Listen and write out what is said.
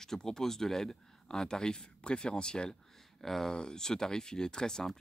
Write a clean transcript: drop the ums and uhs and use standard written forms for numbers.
Je te propose de l'aide à un tarif préférentiel. Ce tarif, il est très simple.